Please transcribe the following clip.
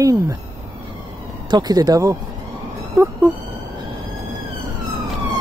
Talk of the devil.